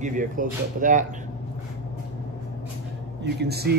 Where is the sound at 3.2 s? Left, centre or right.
Right.